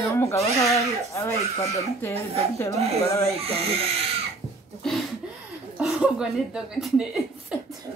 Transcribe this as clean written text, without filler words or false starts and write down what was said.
W'umugabo aba yitwa dogiteri, dogiteri w'umugore aba yitwa ngo ubwo ni dogiteri.